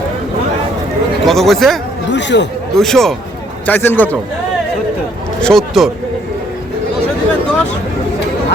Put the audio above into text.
কত কইছে? 200। 200। চাইছেন কত? 70।